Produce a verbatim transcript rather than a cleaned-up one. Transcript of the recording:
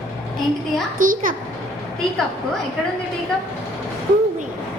ఏంటిదియా? Tea cup. Tea cup ఎక్కడుంది tea cup?